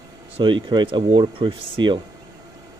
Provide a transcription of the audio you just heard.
so it creates a waterproof seal.